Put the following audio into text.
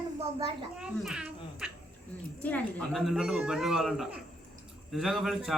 తినండి. అన్నం తింటుంటే బొబ్బట్లు కావాలంట. నిజంగా ఫ్రెండ్స్.